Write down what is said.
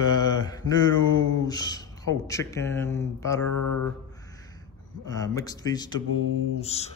Noodles, whole chicken, butter, mixed vegetables.